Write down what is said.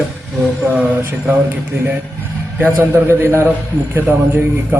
क्षेत्रावर घेतलेले आहेत. त्याच अंतर्गत येणारं मुख्यतः म्हणजे एका.